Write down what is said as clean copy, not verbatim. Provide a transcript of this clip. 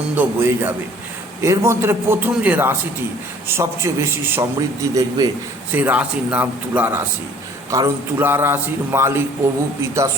বয়ে যাবে। এর মধ্যে প্রথম যে রাশিটি সবচেয়ে বেশি সমৃদ্ধি দেখবে সেই রাশির নাম তুলা রাশি। কারণ তুলা রাশির মালিক প্রভু পিতা।